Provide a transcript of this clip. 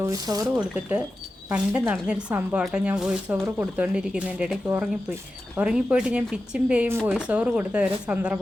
Voice over കൊടുത്തിട്ട് പണ്ട് നടന്നൊരു സംഭവമാട്ടോ. ഞാൻ വോയിസ് ഓവർ കൊടുത്തോണ്ടിരിക്കുന്നതിന്റെ ഇടയ്ക്ക് ഉറങ്ങിപ്പോയിട്ട് ഞാൻ പിച്ചും പേയും വോയിസ് ഓവർ കൊടുത്ത ഒരു സന്ദർഭം.